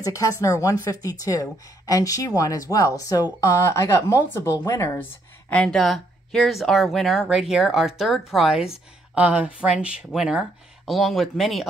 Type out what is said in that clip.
It's a Kessner 152, and she won as well. So I got multiple winners. And here's our winner right here, our third prize French winner, along with many